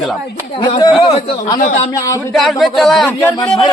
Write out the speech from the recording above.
দিলাম। আমি দুইটা হাঁস বেচলাম।